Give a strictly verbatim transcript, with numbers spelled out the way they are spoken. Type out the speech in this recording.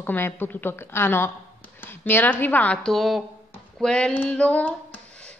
Come è potuto. Ah no, mi era arrivato quello.